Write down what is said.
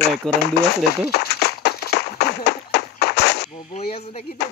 Weh, kurang dua sudah tuh. Mau booyah sudah kita.